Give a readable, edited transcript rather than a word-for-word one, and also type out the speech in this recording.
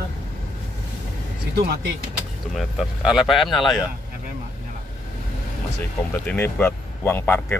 Situ mati. 1 meter. LPM nyala ya? Nah, LPM nyala. Masih komplit ini buat uang parkir.